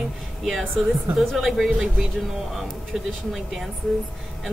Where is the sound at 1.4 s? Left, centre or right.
Centre.